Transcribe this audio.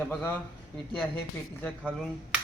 बघा, पेटी आहे, पेटीच्या खालून.